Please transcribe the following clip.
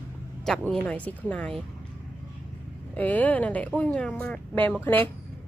จับอย่างนี้หน่อยสิคุณนาย เออ นั่นแหละ อุ้ยงามมาก แบมมาคะแนน